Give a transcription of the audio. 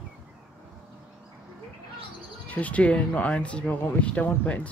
Ich verstehe nur eins nicht, warum ich dauernd bei